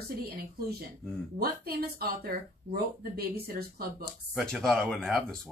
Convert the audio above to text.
And inclusion. What famous author wrote the Baby-Sitters Club books? Bet you thought I wouldn't have this one.